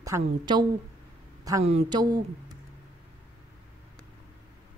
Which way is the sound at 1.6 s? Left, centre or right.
Right.